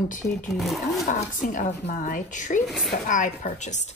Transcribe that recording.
To do the unboxing of my treats that I purchased.